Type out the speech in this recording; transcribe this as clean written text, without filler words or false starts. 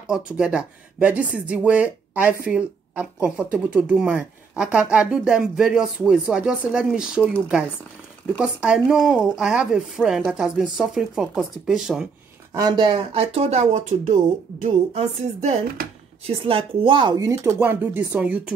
Altogether. But this is the way I feel I'm comfortable to do mine. I do them various ways. So I just say, let me show you guys, because I know I have a friend that has been suffering from constipation, and I told her what to do, and since then she's like, wow, you need to go and do this on YouTube.